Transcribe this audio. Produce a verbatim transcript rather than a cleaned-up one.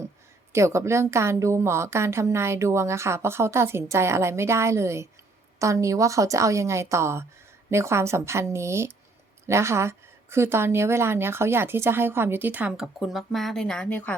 เกี่ยวกับเรื่องการดูหมอการทำนายดวงอะค่ะ เพราะเขาตัดสินใจอะไรไม่ได้เลย ตอนนี้ว่าเขาจะเอายังไงต่อในความสัมพันธ์นี้นะคะ คือตอนนี้เวลาเนี้ยเขาอยากที่จะให้ความยุติธรรมกับคุณมากๆเลยนะในความ